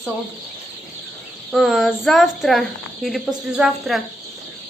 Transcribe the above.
Завтра или послезавтра.